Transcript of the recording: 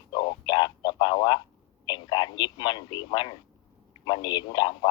ออกจากสภาวะแห่งการยึดมั่นถือมั่น มันเห็นตามความ